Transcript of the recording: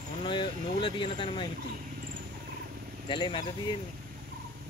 ඔන්න ඔය නූල තියෙන තැනමයි හිටියේ. දැලේ මැද තියෙන්නේ.